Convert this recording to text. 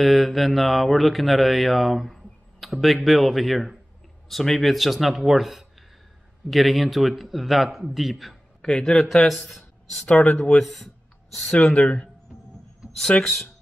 Then we're looking at a big bill over here. So maybe it's just not worth getting into it that deep. Okay, did a test, started with cylinder 6.